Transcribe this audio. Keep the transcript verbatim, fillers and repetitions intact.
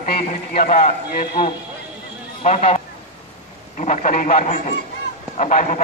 तेज hit किया था गेंद को बढ़ता। दीपक चले एक बार फिर से अंपायर।